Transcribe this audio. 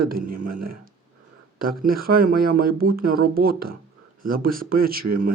Мене. Так нехай моя майбутня робота забезпечує мене.